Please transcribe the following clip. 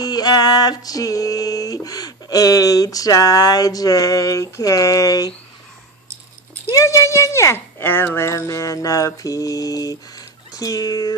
F, G, H, I, J, K. Yeah. L, M, N, O, P, Q,